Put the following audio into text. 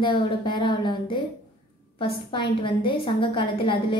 இந்த ஒரு பேராவில் வந்து ஃபஸ்ட் பாயிண்ட் வந்து சங்க காலத்தில் அதில்.